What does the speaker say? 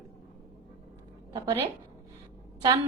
তারপরে 4।